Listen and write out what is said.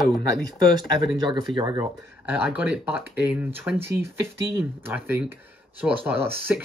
Own, like the first ever Ninjago figure I got. I got it back in 2015, I think. So what's that? That's 6